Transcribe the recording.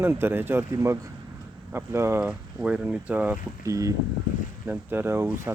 नंतर ह्याच्यावरती मग आपलं वैरणीचं कुट्टी, नंतर ऊसात.